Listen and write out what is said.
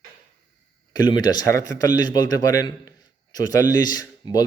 Kilometre, 43.5 বলতে পারেন, 44 বলতে।